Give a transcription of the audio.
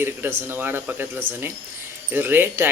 இருக்கட்டும் சொன்னேன், வாடா பக்கத்தில் சொன்னேன். இது ரேட்டு.